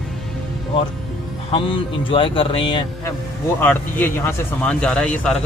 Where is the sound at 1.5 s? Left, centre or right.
Left.